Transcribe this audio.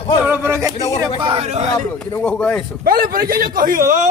Diablo, pero qué tigre paro, vale. Yo no voy a jugar eso. Vale, pero yo he cogido dos.